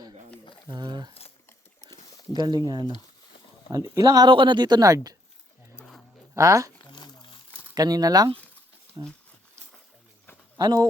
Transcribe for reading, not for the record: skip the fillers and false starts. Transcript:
Ah, galing ano. Ilang araw ka na dito, Nard? Ha? Kanina lang? Ah. Ano?